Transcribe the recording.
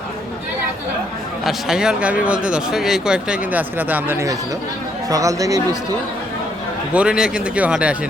আর শাহিওয়াল গাভী বলতে দর্শক এই কয়েকটাই কিন্তু আজকে রাতে আমদানি হয়েছিল। সকাল থেকেই বৃষ্টি, গরু নিয়ে কিন্তু কেউ হাটে আসেনি।